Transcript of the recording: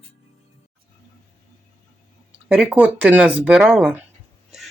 Рікотти назбирала.